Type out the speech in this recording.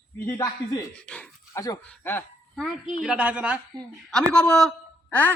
পিহি ডাকতিছে, আসো। হ্যাঁ। হ্যাঁ, কি? কিরা ডাকছে না? আমি কব। হ্যাঁ।